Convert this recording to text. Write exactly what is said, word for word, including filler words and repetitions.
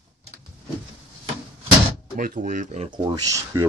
Microwave, and of course the